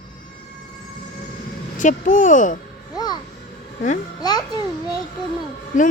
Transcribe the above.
చెప్పు. ఆ? నువ్వు.